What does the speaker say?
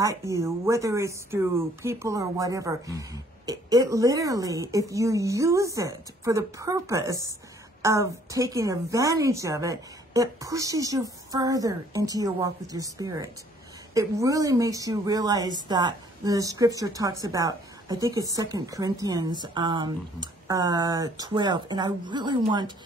At you, whether it's through people or whatever, it literally, if you use it for the purpose of taking advantage of it, it pushes you further into your walk with your spirit. It really makes you realize that the scripture talks about, I think it's 2 Corinthians 12, and I really want